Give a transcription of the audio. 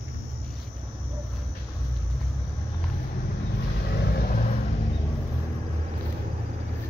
(no speech)